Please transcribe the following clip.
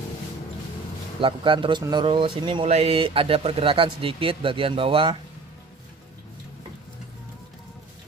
Lakukan terus-menerus. Ini mulai ada pergerakan sedikit bagian bawah.